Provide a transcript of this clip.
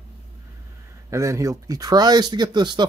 And then he tries to get the stuff.